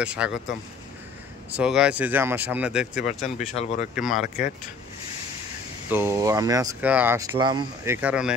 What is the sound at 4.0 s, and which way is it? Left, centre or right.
Speech, centre.